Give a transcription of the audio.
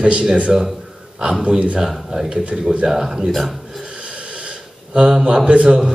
대신해서 안부 인사 이렇게 드리고자 합니다. 뭐 앞에서.